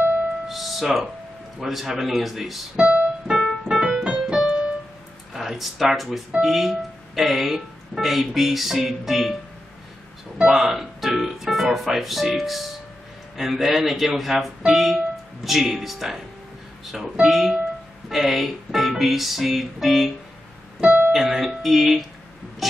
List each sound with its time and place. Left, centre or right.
0.5 s music: centre
1.6 s speech: centre
2.8 s keyboard: centre
3.6 s piano: centre
5.3 s speech: centre
20.8 s piano: right
21.1 s speech: centre
22.6 s music: centre